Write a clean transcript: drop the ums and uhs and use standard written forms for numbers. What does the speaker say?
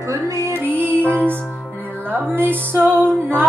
Put me at ease, and he loved me so.